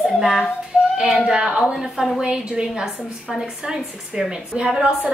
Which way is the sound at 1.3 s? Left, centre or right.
Right.